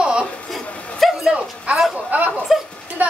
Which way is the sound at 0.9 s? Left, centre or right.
Centre.